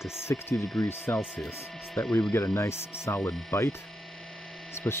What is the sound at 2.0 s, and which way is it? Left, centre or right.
Speech, left.